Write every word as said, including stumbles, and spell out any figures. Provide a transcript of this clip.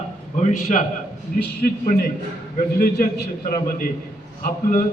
भविष्यात निश्चितपणे गझलेच्या क्षेत्रामध्ये आपलं.